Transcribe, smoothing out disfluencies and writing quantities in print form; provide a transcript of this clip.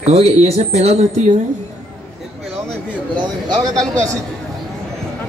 Oye, y ese pelado no es tuyo, ¿eh? El pelado no es mío, el pelado no es mío. Ahora que está un pedacito.